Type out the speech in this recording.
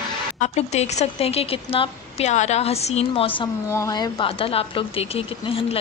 आप लोग देख सकते हैं कि कितना प्यारा हसीन मौसम हुआ है। बादल आप लोग देखें कितने।